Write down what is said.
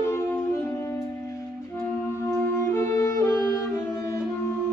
(no speech)